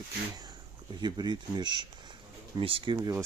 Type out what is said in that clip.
Такий гібрид між міським велосипедом.